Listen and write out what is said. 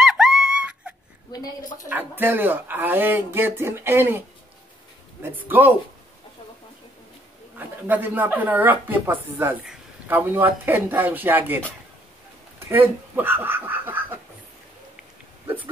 I tell you, I ain't getting any. Let's go. I'm not even playing a rock, paper, scissors. Because we know 10 times she I get. 10. Let's go.